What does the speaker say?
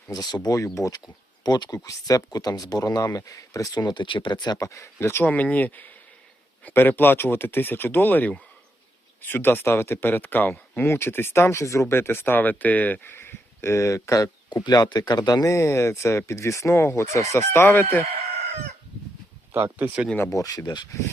За собою бочку. Бочку, якусь цепку там з боронами присунути чи прицепа. Для чого мені переплачувати 1000 доларів, сюди ставити передкам, мучитись там щось зробити, ставити, купляти кардани, це підвісного, це все ставити. Так, ти сьогодні на борщ ідеш.